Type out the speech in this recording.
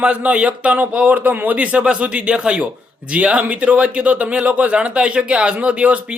સમાજનો એકતાનો પાવર તો મોદી સભા સુધી દેખાયો. જી હા મિત્રો, વાત કીધો તમે લોકો જાણતા હશો કે આજનો દિવસ.